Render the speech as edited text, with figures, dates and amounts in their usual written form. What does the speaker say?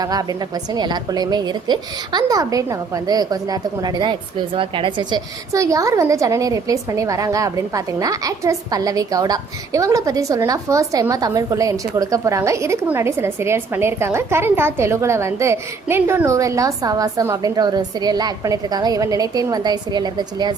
அப்படின்ற கொஸ்டின் எல்லாருக்குள்ளேயுமே இருக்குது. அந்த அப்டேட் நமக்கு வந்து கொஞ்ச நேரத்துக்கு முன்னாடி தான் எக்ஸ்க்ளூசிவாக கிடச்சிச்சு. ஸோ யார் வந்து ஜனனியை ரிப்ளேஸ் பண்ணி வராங்க அப்படின்னு பார்த்தீங்கன்னா ஆக்ட்ரஸ் பல்லவி கவுடா. இவங்களை பற்றி சொல்லணும்னா ஃபர்ஸ்ட் டைமாக தமிழுக்குள்ளே என்ட்ரி கொடுக்க போகிறாங்க. இதுக்கு முன்னாடி சில சீரியல்ஸ் பண்ணியிருக்காங்க. கரண்டாக தெலுங்குல வந்து நின்று நூறெல்லா சாவாசம் அப்படின்ற ஒரு சீரியலில் ஆக்ட் பண்ணிட்டு இருக்காங்க. ஈவன் நினைத்தேன் வந்தாய் சீரியல் இருந்துச்சு இல்லையா,